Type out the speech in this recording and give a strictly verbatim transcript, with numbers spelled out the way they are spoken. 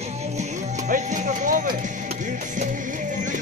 Бойцы готовы?